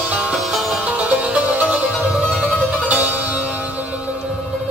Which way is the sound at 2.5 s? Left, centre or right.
Centre.